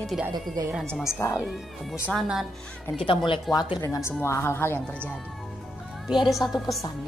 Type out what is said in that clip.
Tidak ada kegairahan sama sekali, kebosanan, dan kita mulai khawatir dengan semua hal-hal yang terjadi. Tapi ada satu pesan.